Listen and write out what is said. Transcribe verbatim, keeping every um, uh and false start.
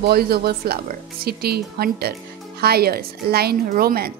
Boys Over Flower, City Hunter, Hires, Line Romance.